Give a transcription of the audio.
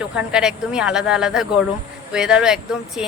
ওখানকার একদমই আলাদা আলাদা গরম, ওয়েদারও একদম চেঞ্জ।